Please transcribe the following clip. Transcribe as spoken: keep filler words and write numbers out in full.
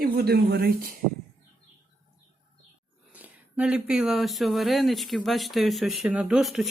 І будемо варити. Наліпила ось варенички, бачите, ось ще на досточку.